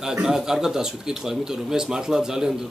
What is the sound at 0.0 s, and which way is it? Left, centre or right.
Speech, centre.